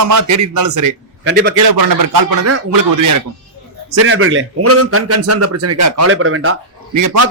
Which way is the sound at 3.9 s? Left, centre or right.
Right.